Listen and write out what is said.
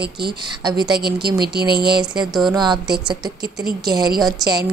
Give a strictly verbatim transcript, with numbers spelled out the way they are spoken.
कि अभी तक इनकी मिटी नहीं है, इसलिए दोनों आप देख सकते हो कितनी गहरी और चैन।